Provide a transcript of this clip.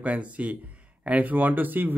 You can see. And if you want to see